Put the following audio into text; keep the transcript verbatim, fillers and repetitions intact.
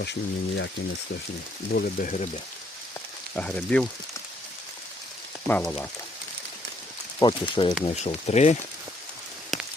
Дощ мені ніякий не страшний. Були би гриби. А грибів маловато. Поки що я знайшов три.